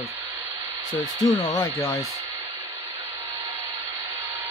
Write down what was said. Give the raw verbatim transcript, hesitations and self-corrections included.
So it's doing all right, guys.